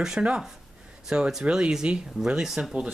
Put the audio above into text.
It's turned off. So it's really easy, really simple to